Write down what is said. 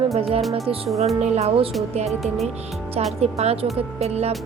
બજારમાંથી સુરણને લાવો છો ત્યારે તેને 4થી 5 વખત પહેલાં.